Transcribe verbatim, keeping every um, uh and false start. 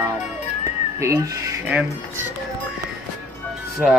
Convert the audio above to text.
Um, patient. So.